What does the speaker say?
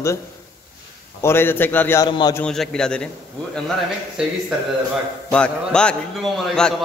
Orayı da tekrar yarın macun olacak biraderim. Bu onlar emek sevgi ister birader bak. Bak, bak, Öldüm amına bak.